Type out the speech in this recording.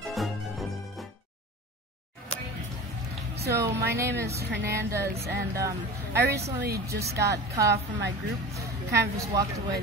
So my name is Hernandez, and I recently just got cut off from my group, kind of just walked away.